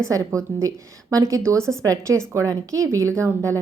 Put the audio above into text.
సరిపోతుంది. మనకి దోశ స్ప్రెడ్ చేసుకోవడానికి వీలుగా ఉండాలి.